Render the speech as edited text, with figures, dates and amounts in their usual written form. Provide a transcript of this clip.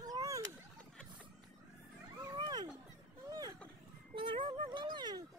Aywa. Aywa. Ana. Nangahubog na niya.